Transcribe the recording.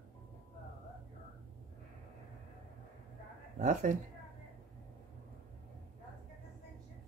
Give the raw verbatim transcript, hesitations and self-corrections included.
Nothing.